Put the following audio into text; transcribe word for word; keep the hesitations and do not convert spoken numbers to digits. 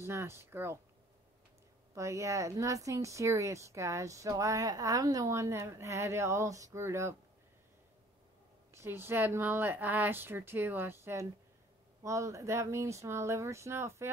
Nice girl. But yeah, nothing serious, guys. So I, I'm the one that had it all screwed up. She said, my, I asked her too. I said, well, that means my liver's not failing.